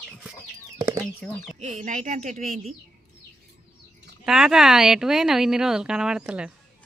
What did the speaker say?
మంచిగా ఉంటాయి. ఈ నైట్ అంతా ఎటు పోయింది? తాత ఎటు పోయినావు? ఇన్ని రోజులు కనబడతలేవు.